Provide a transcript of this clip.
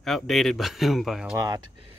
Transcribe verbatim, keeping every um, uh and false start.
Outdated by, by a lot.